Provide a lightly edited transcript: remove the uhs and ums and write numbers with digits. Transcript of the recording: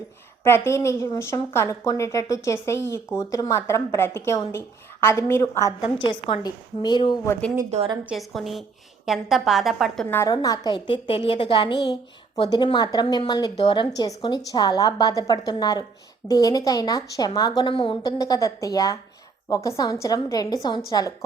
ప్రతి నిమిషం కనుక్కునేటట్టు చేసే ఈ కూతురు మాత్రం బ్రతికే ఉంది. అది మీరు అర్థం చేసుకోండి. మీరు వదిన్ని దూరం చేసుకుని ఎంత బాధపడుతున్నారో నాకైతే తెలియదు, కానీ వదిన మాత్రం మిమ్మల్ని దూరం చేసుకుని చాలా బాధపడుతున్నారు. దేనికైనా క్షమాగుణం ఉంటుంది కదా అత్తయ్య. 1 సంవత్సరం 2 సంవత్సరాలు.